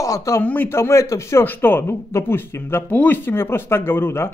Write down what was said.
там мы там это, все что. Ну, допустим, я просто так говорю, да.